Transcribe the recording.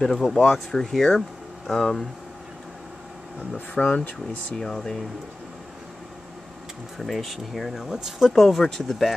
Bit of a walkthrough here. On the front, we see all the information here. Now let's flip over to the back.